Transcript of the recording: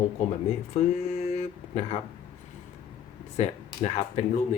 วงกลมแบบนี้ฟืบนะครับ เสร็จนะครับเป็นรูปนี้